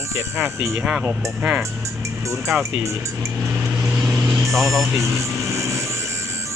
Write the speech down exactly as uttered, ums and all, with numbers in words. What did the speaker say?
เจ็ดห้าสี่ห้าหกหกห้า ศูนย์เก้าสี่ สองสองสี่